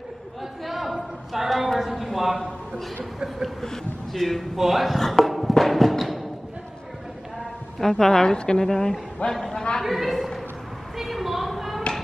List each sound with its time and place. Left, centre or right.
0.7 s a sound: centre
3.6 s speech: centre
5.2 s music: centre
7.8 s a woman's voice: centre
9.8 s speech: centre
11.0 s a sound: centre